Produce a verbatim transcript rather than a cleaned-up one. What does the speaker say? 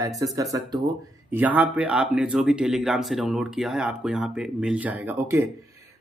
Access कर सकते हो। यहाँ पे आपने जो भी टेलीग्राम से डाउनलोड किया है आपको यहाँ पे मिल जाएगा। ओके।